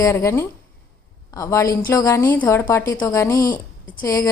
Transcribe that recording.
కానీ వాళ్ళ ఇంట్లో కానీ థర్డ్ పార్టీతో కానీ.